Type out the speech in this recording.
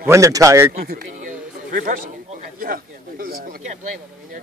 When they're tired. Three person? All kinds of stuff. You can't blame them. I mean, they're